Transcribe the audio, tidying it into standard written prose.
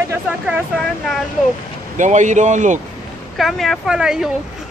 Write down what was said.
I just across and not look. Then why you don't look? Come here, follow you.